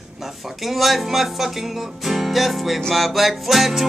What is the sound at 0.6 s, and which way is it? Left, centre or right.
Music, centre.